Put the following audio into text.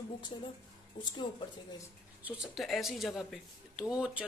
Books है ना उसके ऊपर थे गाइस, सोच सकते हो ऐसी जगह पे। तो चलो।